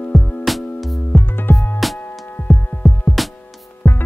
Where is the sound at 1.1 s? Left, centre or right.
Left.